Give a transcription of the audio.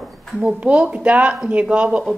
Mu Bog da njegovo.